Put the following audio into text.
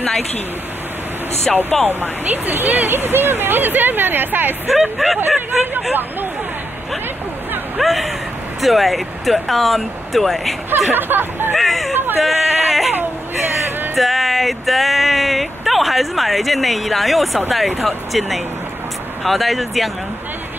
Nike 小爆买。你只是因为没有你的 size，回去应该用网路，直接补上。对对，嗯，对对对对对，但我还是买了一件内衣啦，因为我少带了一套件内衣。好，大概就是这样了。